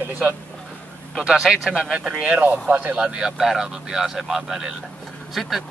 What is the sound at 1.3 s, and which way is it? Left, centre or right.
Speech, centre.